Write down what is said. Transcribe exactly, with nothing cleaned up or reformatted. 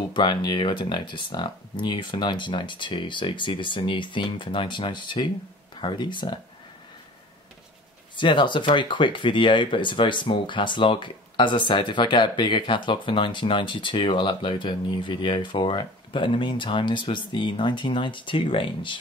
Brand new, I didn't notice that. New for nineteen ninety-two, so you can see this is a new theme for nineteen ninety-two, Paradisa. So yeah, that was a very quick video, but it's a very small catalogue. As I said, if I get a bigger catalogue for nineteen ninety-two, I'll upload a new video for it. But in the meantime, this was the nineteen ninety-two range.